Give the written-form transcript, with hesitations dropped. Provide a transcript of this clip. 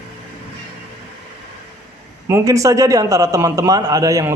Mungkin saja di antara teman-teman ada yang